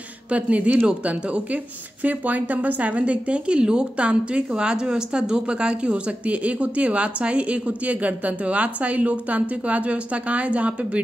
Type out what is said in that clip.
प्रतिनिधि लोकतंत्र। ओके, फिर पॉइंट नंबर 7 देखते हैं कि लोकतांत्रिक राज्य व्यवस्था दो प्रकार की हो सकती है, एक होती है राजशाही, एक होती है गणतंत्र। राजशाही लोकतांत्रिक राज्य व्यवस्था कहाँ है? जहाँ पे।